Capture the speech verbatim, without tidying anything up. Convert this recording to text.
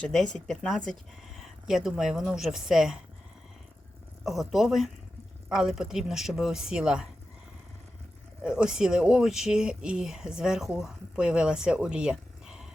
десять-п'ятнадцять. Я думаю, воно вже все готове, але потрібно, щоб осіла, осіли овочі і зверху появилася олія.